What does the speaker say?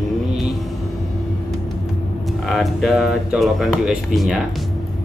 Ini ada colokan USB-nya.